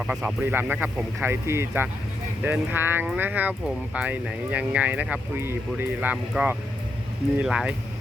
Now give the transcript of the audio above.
บขสบุรีรัมย์นะครับ ผมใครที่จะเดินทางนะครับผมไปไหนยังไงนะครับที่บุรีรัมย์ก็ มีหลาย